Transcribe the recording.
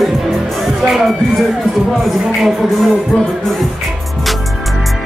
Shout out DJ Mr. Roger, my motherfucking little brother, nigga.